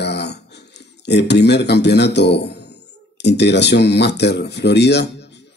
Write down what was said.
El primer campeonato Integración Máster Florida.